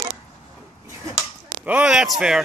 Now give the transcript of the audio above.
Oh, that's fair.